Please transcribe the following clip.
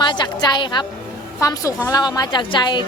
มาจากใจครับ ความสุขของเราออกมาจากใจ